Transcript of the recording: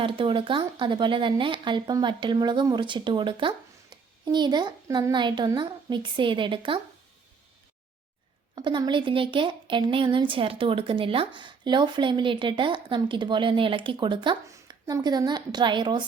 ചേർത്ത് കൊടുക്കാം. അതുപോലെ തന്നെ അല്പം വറ്റൽമുളക് മുറിച്ചിട്ട് കൊടുക്കാം. ഇനി ഇത് നന്നായിട്ടൊന്ന് മിക്സ് ചെയ്തെടുക്കാം. അപ്പോൾ നമ്മളിതിലേക്ക് എണ്ണയൊന്നും ചേർത്ത് കൊടുക്കുന്നില്ല. ലോ ഫ്ലെയിമിലിട്ടിട്ട് നമുക്കിതുപോലെ ഒന്ന് ഇളക്കി കൊടുക്കാം. നമുക്കിതൊന്ന് ഡ്രൈ റോസ്റ്റ്.